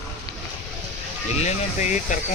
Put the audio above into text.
ಇಲ್ಲೇನಂತ ಈಗ ಕರ್ಕೊಂಡು.